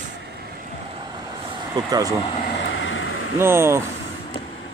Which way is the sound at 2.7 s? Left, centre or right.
Left.